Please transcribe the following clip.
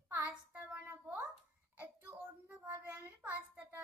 Pasta বানাবো। একটু অন্যভাবে আমি পাস্তাটা।